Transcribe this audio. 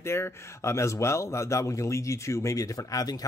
There as well. That one can lead you to maybe a different advent